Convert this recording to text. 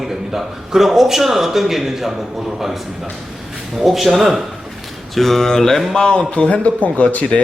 됩니다. 그럼 옵션은 어떤 게 있는지 한번 보도록 하겠습니다. 옵션은 지금 램마운트 핸드폰 거치대,